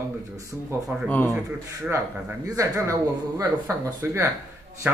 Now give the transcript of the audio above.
的这个生活方式，尤其这个吃啊，刚才你在这来，我外头饭馆随便。想。